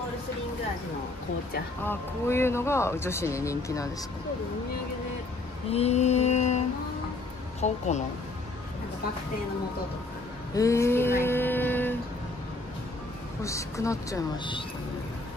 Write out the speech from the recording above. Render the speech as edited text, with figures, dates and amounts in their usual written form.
ールスリング味の紅茶。あ、こういうのが女子に人気なんですか。そうです、お土産で。買おうかな。なんかバクテーの素とか。欲しくなっちゃいましたね。